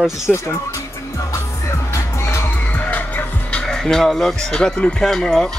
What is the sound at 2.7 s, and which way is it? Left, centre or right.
Music, left.